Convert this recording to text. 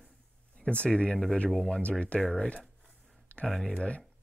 You can see the individual ones right there, right? Kind of neat, eh?